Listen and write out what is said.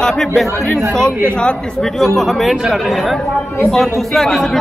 काफी बेहतरीन सॉन्ग के साथ इस वीडियो को हम एंड कर रहे हैं और दूसरा किसी।